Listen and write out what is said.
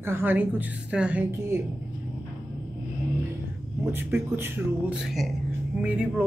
कहानी कुछ इस तरह है कि मुझ पे कुछ रूल्स हैं। मेरी।